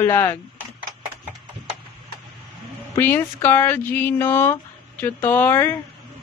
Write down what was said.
Bulag. Prince Carl Gino Tutor.